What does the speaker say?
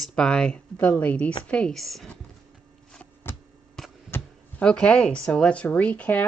By the lady's face. Okay, so let's recap.